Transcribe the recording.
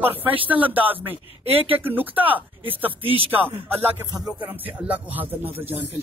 Professional अंदाज में एक एक नुक्ता इस तफ्तीश का अल्लाह के फजल करम से अल्लाह को हाजिर नाज़िर जान के।